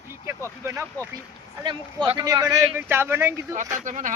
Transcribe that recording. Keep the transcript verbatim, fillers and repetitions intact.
કે કોફી બનાવ, કોફી. એટલે હું કોફી નહીં બનાવી, ચા બનાવી કીધું. તમને.